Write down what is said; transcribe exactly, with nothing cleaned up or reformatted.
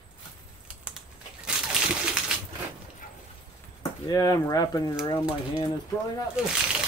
Yeah, I'm wrapping it around my hand. It's probably not the